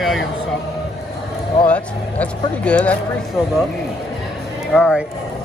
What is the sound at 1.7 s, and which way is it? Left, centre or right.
Speech, centre.